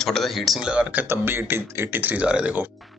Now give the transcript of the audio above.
छोटा सा heat sink लगा रखा है तब भी 83 जा रहा है देखो।